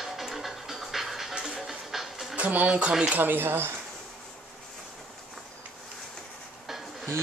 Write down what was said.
Come on, Kamikameha.